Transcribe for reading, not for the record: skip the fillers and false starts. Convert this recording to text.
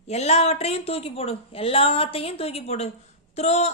எல்லாவற்றையும் தூக்கி போடு, எல்லாத்தையும் தூக்கி போடு. த்ரோ.